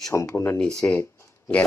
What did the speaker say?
সম্পূর্ণ নিচে।